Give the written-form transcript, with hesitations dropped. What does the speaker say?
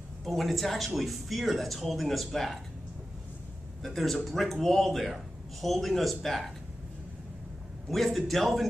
But when it's actually fear that's holding us back, that there's a brick wall there holding us back, we have to delve into